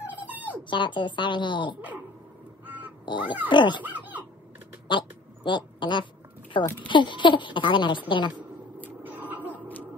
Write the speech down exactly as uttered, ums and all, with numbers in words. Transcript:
Shout out to Siren Head. Yeah. Got it. Good. Enough. Cool. That's all that matters. Good enough.